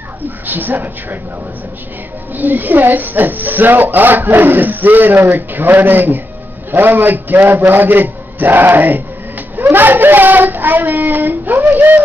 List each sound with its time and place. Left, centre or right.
0.5 s speech: right
2.3 s a man's voice: right